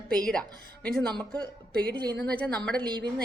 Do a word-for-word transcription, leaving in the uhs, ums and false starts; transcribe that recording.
പെയ്ഡാണ്. Means നമുക്ക് paid ചെയ്യുന്നതെന്ന് വെച്ചാൽ നമ്മുടെ ലീവിൽ നിന്ന്.